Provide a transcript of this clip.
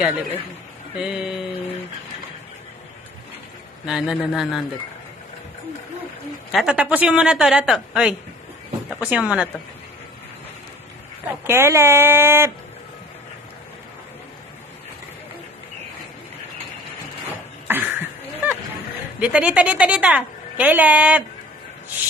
Caleb eh. Eh. Na. Dato, tapusin mo muna to, Dato. Oy. Tapusin mo muna to. Caleb! Dito, dito, dito, dito. Caleb!